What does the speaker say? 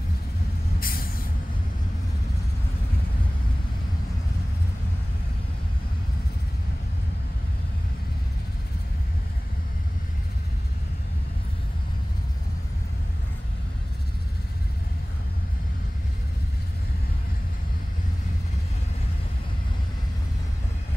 (no speech)